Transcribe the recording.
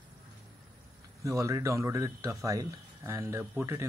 We already downloaded the file and put it in.